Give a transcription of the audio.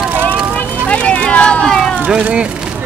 유정이 생일.